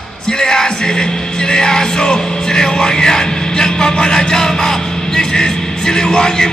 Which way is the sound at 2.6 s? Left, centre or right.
Left.